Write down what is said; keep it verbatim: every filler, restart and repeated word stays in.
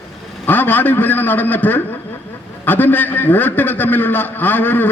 ആ വാർഡ് വിഭജനം നടന്നപ്പോൾ അതിന്റെ വോട്ടുകൾ തമ്മിലുള്ള ആ ഒരു.